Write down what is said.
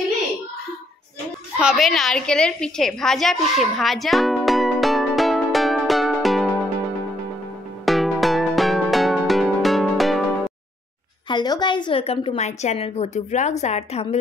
হবে নারকেলের পিঠে, ভাজা পিঠে, ভাজা। Hello guys, welcome to my channel Bhotu vlogs. R thumbnail.